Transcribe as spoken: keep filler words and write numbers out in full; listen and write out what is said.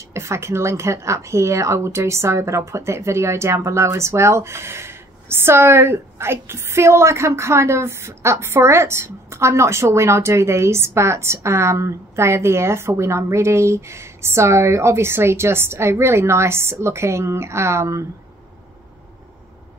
If I can link it up here, I will do so, but I'll put that video down below as well. So I feel like I'm kind of up for it. I'm not sure when I'll do these, but um, they are there for when I'm ready. So obviously just a really nice looking um,